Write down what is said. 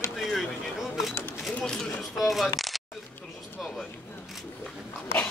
Ее или не любят, будут существовать, торжествовать.